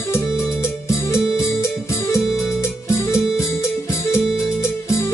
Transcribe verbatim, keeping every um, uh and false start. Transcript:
(no speech)